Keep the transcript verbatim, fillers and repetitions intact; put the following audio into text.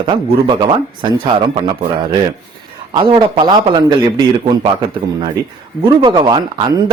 தான் குரு பகவான் சஞ்சாரம் பண்ண போறாரு. அதோட பலாபலன்கள் எப்படி இருக்கும்னு பார்க்கறதுக்கு முன்னாடி குரு பகவான் அந்த